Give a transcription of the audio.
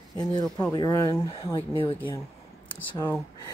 And it'll probably run like new again. So.